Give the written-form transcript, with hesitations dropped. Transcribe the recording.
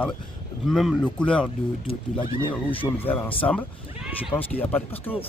Même le couleur de la Guinée, rouge, jaune, vert ensemble, je pense qu'il n'y a pas de... Parce que